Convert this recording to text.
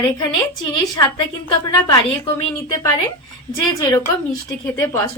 আর এখানে চিনির স্বাদটা কিন্তু আপনারা বাড়িয়ে কমিয়ে নিতে পারেন, যে যেরকম মিষ্টি খেতে পছন্দ।